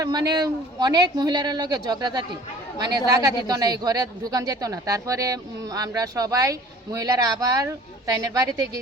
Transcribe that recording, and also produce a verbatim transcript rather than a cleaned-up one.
মানে অনেক মহিলার লগে ঝগড়াঝাটি, মানে জায়গা দিত না, এই ঘরে ঢুকান যেত না। তারপরে উম, আমরা সবাই মহিলারা আবার তাইনের বাড়িতে গিয়ে।